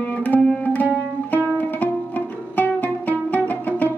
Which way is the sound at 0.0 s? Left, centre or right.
Left.